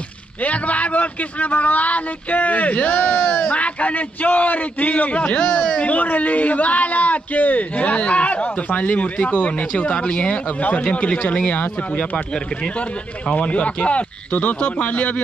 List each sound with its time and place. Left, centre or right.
0.4 s speech: left
13.3 s speech: left